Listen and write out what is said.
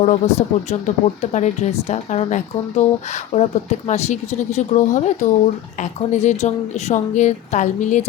অবস্থা পর্যন্ত পরতে পারে ড্রেসটা, কারণ এখন তো ওরা প্রত্যেক মাসেই কিছু না কিছু গ্রো হবে, তো ওর এখন এজের সঙ্গে তাল মিলিয়ে।